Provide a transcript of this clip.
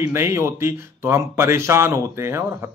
नहीं होती तो हम परेशान होते हैं और।